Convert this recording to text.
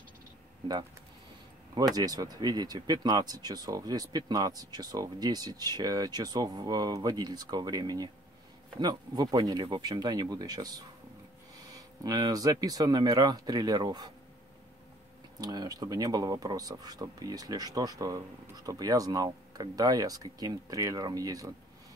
Да. Вот здесь вот, видите, 15 часов, здесь 15 часов, 10 часов водительского времени. Ну, вы поняли, в общем, да, не буду я сейчас. Записываю номера трейлеров, чтобы не было вопросов, чтобы, если что, чтобы я знал, когда я с каким трейлером ездил.